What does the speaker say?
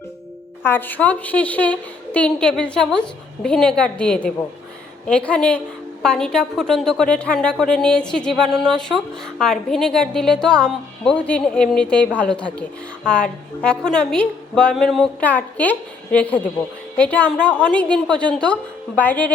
আর সব শেষে 3 টেবিল চামচ ভিনেগার দিয়ে দেব। এখানে পানিটা ফুটন্ত করে ঠান্ডা করে নিয়েছি জীবাণুনাশক, আর ভিনেগার দিলে তো আম বহুদিন এমনিতেই ভালো থাকে। আর এখন আমি বয়ামের মুখটা আটকে রেখে দেব। এটা আমরা অনেক দিন পর্যন্ত বাইরে।